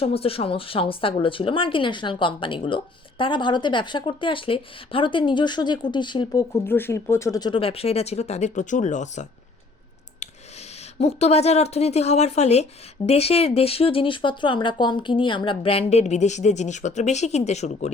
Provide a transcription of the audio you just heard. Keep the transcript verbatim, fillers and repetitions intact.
সমস্ত সংস্থাগুলো ছিল, মাল্টি ন্যাশনাল কোম্পানিগুলো, তারা ভারতে ব্যবসা করতে আসলে ভারতের নিজস্ব যে কুটির শিল্প, ক্ষুদ্র শিল্প, ছোটো ছোটো ব্যবসায়ীরা ছিল, তাদের প্রচুর লস হয়। মুক্তবাজার অর্থনীতি হওয়ার ফলে দেশের দেশীয় জিনিসপত্র আমরা কম কিনি, আমরা ব্র্যান্ডেড বিদেশিদের জিনিসপত্র বেশি কিনতে শুরু করি।